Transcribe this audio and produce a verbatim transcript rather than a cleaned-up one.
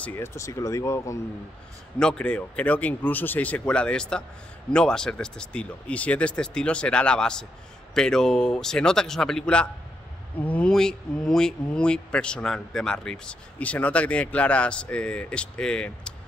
Sí, esto sí que lo digo con... No creo. Creo que incluso si hay secuela de esta, no va a ser de este estilo. Y si es de este estilo, será la base. Pero se nota que es una película muy, muy, muy personal de Matt Reeves. Y se nota que tiene claras... Eh, es, eh,